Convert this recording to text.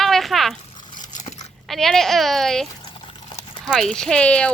ากเลยค่ะ อันนี้อะไรเอ่ย หอยเชลล์